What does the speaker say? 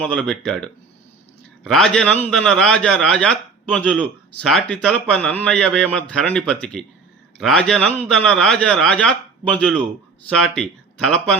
మొదలుపెట్టాడు. రాజనందన రాజ రాజాత్మజులు సాటి తలప నన్నయ్య వేమ ధరణిపతికి. రాజనందన రాజ రాజాత్మజులు సాటి తలప.